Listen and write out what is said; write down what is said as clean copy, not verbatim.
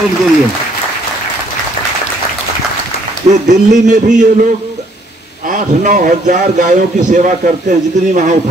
के लिए। ये दिल्ली में भी ये लोग 8-9 हजार गायों की सेवा करते हैं, जितनी वहां।